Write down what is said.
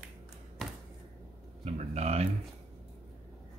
Number 9.